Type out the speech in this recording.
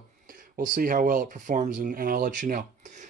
We'll see how well it performs, and I'll let you know.